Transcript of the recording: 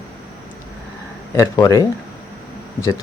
এরপরে যে।